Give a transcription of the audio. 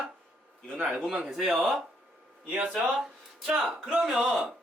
이거는 알고만 계세요. 이해갔죠? 자, 그러면.